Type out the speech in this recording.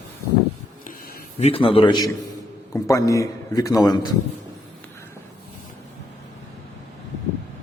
Вікна, до речі, компанії Вікналенд.